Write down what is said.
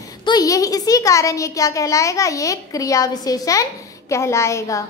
तो यही इसी कारण ये क्या कहलाएगा, ये क्रिया विशेषण कहलाएगा।